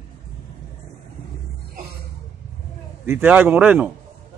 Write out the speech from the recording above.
Dite algo, Moreno.